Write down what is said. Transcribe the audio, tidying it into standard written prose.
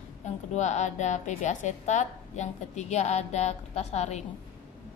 Yang kedua ada PB asetat, yang ketiga ada kertas saring.